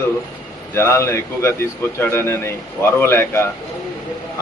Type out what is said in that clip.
జనాలను ఎక్కువగా తీసుకొచ్చాడనని ఓర్వలేక.